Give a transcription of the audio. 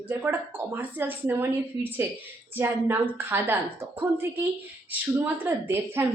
যেরকম একটা commercial cinema নিয়ে ফিরছে যার নাম খাদান, তখন থেকেই শুধুমাত্র দেব ফ্যান।